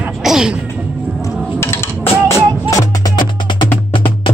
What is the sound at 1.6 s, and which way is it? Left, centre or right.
Music, left.